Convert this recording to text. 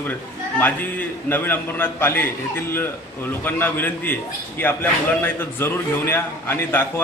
माझी नवीन अंबरनाथ पाले येथील लोकांना विनंती आहे की आपल्या मुलांना इथं जरूर घेऊन या आणि दाखवा.